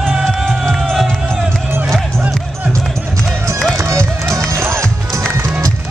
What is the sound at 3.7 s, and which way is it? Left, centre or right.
Music, right.